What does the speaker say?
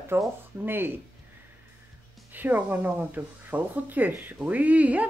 Toch? Nee. Jongen, nog een toe. Vogeltjes. Oei, ja.